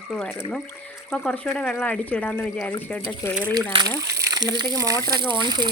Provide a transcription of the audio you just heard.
കിടക്കുമായിരുന്നു. അപ്പോൾ കുറച്ചുകൂടെ വെള്ളം അടിച്ചിടാമെന്ന് വിചാരിച്ചിട്ട് കയറിയതാണ്. അന്നേരത്തേക്ക് മോട്ടറൊക്കെ ഓൺ.